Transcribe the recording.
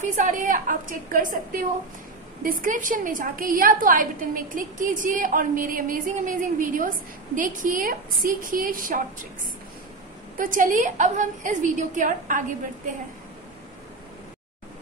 सारे हैं, आप चेक कर सकते हो डिस्क्रिप्शन में जाके या तो आई बटन में क्लिक कीजिए और मेरे amazing amazing videos देखिए, सीखिए शॉर्ट ट्रिक्स। तो चलिए अब हम इस वीडियो की ओर आगे बढ़ते हैं।